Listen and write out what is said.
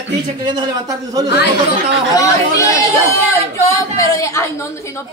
Tiche queriéndose levantar de un solo y Ay, yo, pero ay, no, si no.